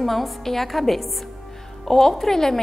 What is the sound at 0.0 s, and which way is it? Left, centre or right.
A woman's voice, centre.